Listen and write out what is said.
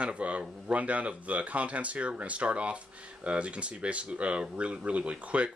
Kind of a rundown of the contents here. We're going to start off, as you can see, basically really, really, really quick.